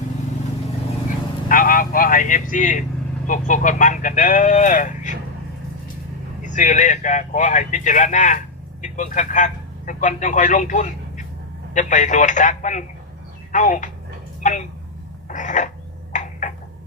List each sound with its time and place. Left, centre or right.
1.5 s speech: left
6.4 s a man's voice: left
15.3 s a sound: left